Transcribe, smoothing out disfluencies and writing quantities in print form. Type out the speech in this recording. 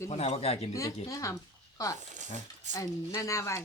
พ่อนาว่ากล้ากินดิตะกี้ เนื้อหำก็ ฮะ อันนานาว่า